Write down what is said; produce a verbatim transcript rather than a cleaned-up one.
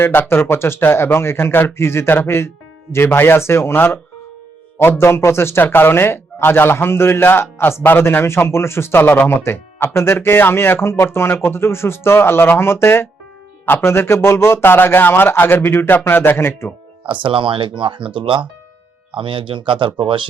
ডাক্তারের প্রচেষ্টা এবং এখানকার ফিজিওথেরাপি যে ভাই আছে ওনার অদ্যম প্রচেষ্টার কারণে আজ আলহামদুলিল্লাহ আজ বারো দিন আমি সম্পূর্ণ সুস্থ আল্লাহ রহমতে। আপনাদেরকে আমি এখন বর্তমানে কতটুকু সুস্থ আল্লাহ রহমতে আপনাদেরকে বলবো, তার আগে আমার আগের ভিডিওটা আপনারা দেখেন একটু। আসসালামু আলাইকুম রহমতুল্লাহ। আমি একজন কাতার প্রবাসী।